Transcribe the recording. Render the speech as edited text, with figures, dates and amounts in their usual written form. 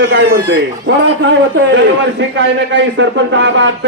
काय म्हणते? बोला, काय होतंय? दरवर्षी काही ना काही सरपंच आबा.